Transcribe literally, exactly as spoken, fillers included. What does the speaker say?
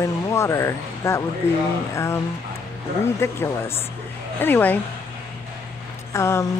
In water. That would be um, ridiculous. Anyway, um,